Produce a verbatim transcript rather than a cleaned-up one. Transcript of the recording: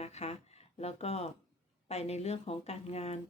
นะคะ แล้วก็ ไปในเรื่องของการงาน